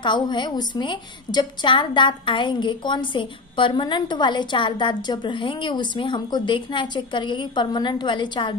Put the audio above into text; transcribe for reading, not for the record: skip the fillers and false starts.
काऊ है उसमें जब चार दांत आएंगे, कौन से परमानेंट वाले चार दांत जब रहेंगे उसमें हमको देखना है चेक करके कि परमानेंट वाले चार।